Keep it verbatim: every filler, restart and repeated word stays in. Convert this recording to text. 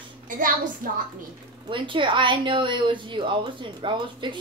That was not me. Winter, I know it was you. I wasn't. I was fixing.